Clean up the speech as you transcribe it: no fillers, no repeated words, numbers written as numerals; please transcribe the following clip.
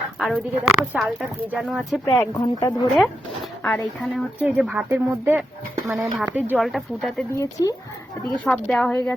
আর ওইদিকে দেখো চালটা ভেজানো আছে প্রায় 1 ঘন্টা ধরে। আর এখানে হচ্ছে এই যে ভাতের মধ্যে মানে ভাতের জলটা ফুটাতে দিয়েছি, এদিকে সব দেওয়া হয়ে গেছে।